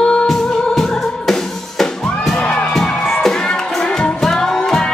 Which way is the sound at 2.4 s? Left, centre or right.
Left.